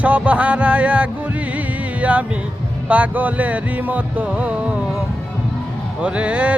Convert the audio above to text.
সব হারায়া ঘুরি আমি পাগলেরই মতো। ওরে।